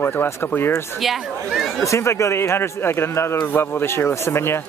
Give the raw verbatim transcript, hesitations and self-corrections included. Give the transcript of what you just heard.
What, the last couple of years? Yeah. It seems like though the eight hundred's like at another level this year with Semenya.